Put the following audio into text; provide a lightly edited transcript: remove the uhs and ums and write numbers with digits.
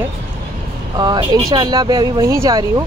इंशाअल्लाह मैं अभी वहीं जा रही हूँ।